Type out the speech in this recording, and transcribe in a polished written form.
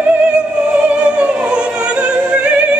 Over the